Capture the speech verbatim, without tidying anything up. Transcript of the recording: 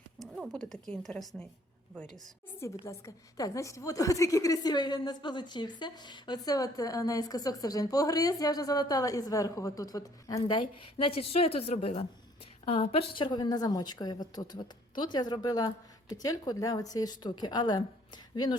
Ну, буде такий інтересний виріз. Стій, будь ласка. Так, значить, от, от такий красивий він у нас получився. Оце от е, наискосок, це вже він погриз, я вже залатала і зверху от тут от. Андай. Значить, що я тут зробила? А, в першу чергу він на замочкові, от тут. От. Тут я зробила петельку для оцієї штуки, але він